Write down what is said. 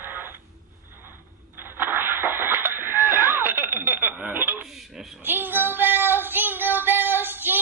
Jingle bells, jingle bells.